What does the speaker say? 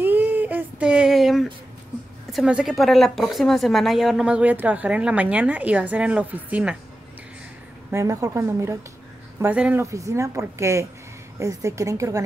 Y se me hace que para la próxima semana ya nomás voy a trabajar en la mañana y va a ser en la oficina. Me ve mejor cuando miro aquí. Va a ser en la oficina porque quieren que organice.